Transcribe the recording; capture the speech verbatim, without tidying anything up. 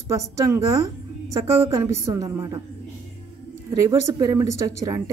స్పష్టంగా చక్కగా కనిపిస్తుంది అనమాట. Reverse pyramid structure అంటే.